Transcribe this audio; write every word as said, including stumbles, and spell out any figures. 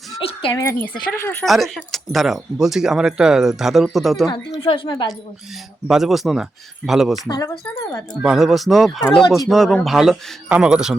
এই ক্যামেরা নিয়ে এসে সরো সরো সরো। আরে সরো, সরো। দাঁড়াও, বলছি কি, আমার একটা ধাঁধার উত্তর দাও তো। না, তুমি সবসময় বাজে প্রশ্ন ধরো। বাজে প্রশ্ন না, ভালো প্রশ্ন। ভালো প্রশ্ন ধরবা তো? ভালো প্রশ্ন, ভালো প্রশ্ন এবং রোজই তো বলো। ভালো, আমার কথা শোনো।